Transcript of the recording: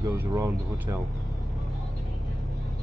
Goes around the hotel.